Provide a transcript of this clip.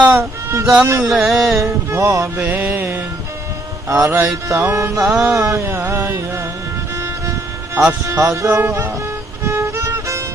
জানলে ভবে আড়াইতাম না আসা যাওয়া।